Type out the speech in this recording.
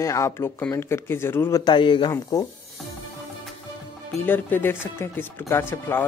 आप लोग कमेंट करके ज़रूर बताइएगा हमको। पिलर पे देख सकते हैं किस प्रकार से फ्लावर।